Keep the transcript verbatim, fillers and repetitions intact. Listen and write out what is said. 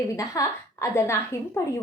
ವಿನಃ ಅದನ್ನು ಹಿಂಪಡೆಯುವ.